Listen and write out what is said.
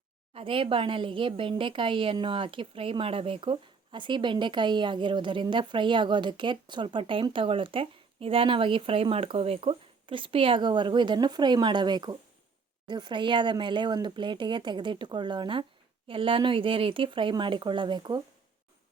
ಅದೇ ಬಾಣಲಿಗೆ ಬೆಂಡೆಕಾಯಿಯನ್ನು ಹಾಕಿ ಫ್ರೈ ಮಾಡಬೇಕು. ಹಸಿ ಬೆಂಡೆಕಾಯಿ ಆಗಿರುವುದರಿಂದ ಫ್ರೈ ಆಗೋದಕ್ಕೆ ಸ್ವಲ್ಪ ಟೈಮ್ ತಗೊಳ್ಳುತ್ತೆ. ನಿಧಾನವಾಗಿ ಫ್ರೈ ಮಾಡ್ಕೋಬೇಕು. ಕ್ರಿಸ್ಪಿ ಆಗೋವರೆಗೂ ಇದನ್ನು ಫ್ರೈ ಮಾಡಬೇಕು. ಇದು ಫ್ರೈ ಆದ ಮೇಲೆ ಒಂದು ಪ್ಲೇಟಿಗೆ ತೆಗೆದಿಟ್ಟುಕೊಳ್ಳೋಣ. ಎಲ್ಲನೂ ಇದೇ ರೀತಿ ಫ್ರೈ ಮಾಡಿಕೊಳ್ಳಬೇಕು.